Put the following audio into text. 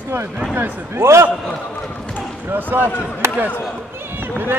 Стой, двигайся, двигайся. Красавчик, двигайся.